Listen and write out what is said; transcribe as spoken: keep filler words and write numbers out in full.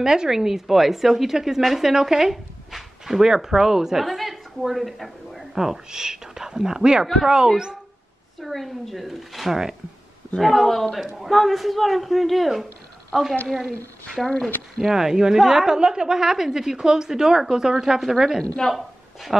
Measuring these boys. So he took his medicine okay? We are pros. One of it squirted everywhere. Oh, shh, don't tell them that. We are pros. Two syringes. All right. Right. And a little bit more. Mom, this is what I'm gonna do. Oh, Gabby already started. Yeah, you wanna do that? But look at what happens if you close the door. It goes over top of the ribbons. No. Oh.